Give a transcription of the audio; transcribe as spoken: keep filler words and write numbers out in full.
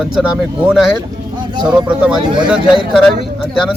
पंचनामे कोण आहेत, सर्वप्रथम आधी मदत जाहीर करावी आणि त्यानंतर.